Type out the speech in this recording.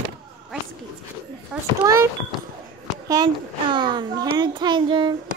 Recipes. The first one, hand sanitizer.